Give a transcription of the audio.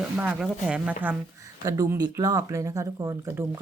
อะมากแล้วก็แถมมาทำกระดุมอีกรอบเลยนะคะ ทุกคนกระดุม